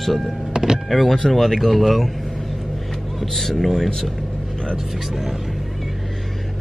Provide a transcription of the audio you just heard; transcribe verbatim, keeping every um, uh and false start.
So that every once in a while they go low, which is annoying, so I have to fix that.